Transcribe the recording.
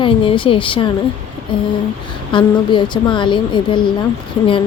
കഴിഞ്ഞതിന് ശേഷമാണ് അന്ന് ഉപയോഗിച്ച മാലയും ഇതെല്ലാം ഞാൻ.